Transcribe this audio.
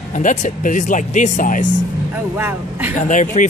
And that's it. But it's like this size. Oh, wow. And they're pretty.